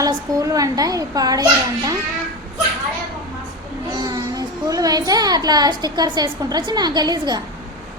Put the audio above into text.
వాళ్ళ స్కూల్ అంట, ఇవి పాడేయరంట. మీ స్కూల్ అయితే అట్లా స్టిక్కర్స్ వేసుకుంటారు చిన్న గలీజ్గా.